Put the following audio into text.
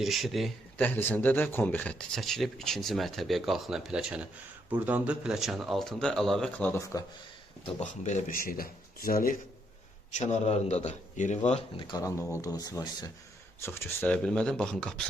Girişidir. Dəhlizində də kombi xətti çəkilib. İkinci mərtəbəyə qalxılan pilləkəni burdandır. Pilləkənin altında əlavə kladovka da baxın belə bir şeylə düzəlib. Kənarlarında da yeri var. İndi qaranlıq olduğu üçün o hissə çox göstərə bilmədim. Baxın qapısı.